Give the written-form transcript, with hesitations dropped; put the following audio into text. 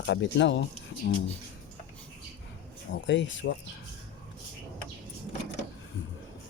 Kabit na oh. Okay, swak.